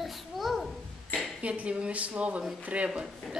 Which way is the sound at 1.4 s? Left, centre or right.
Right.